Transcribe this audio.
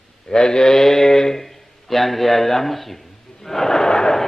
တကယ်ကြီးပြန်စရာလမ်းမရှိဘူး။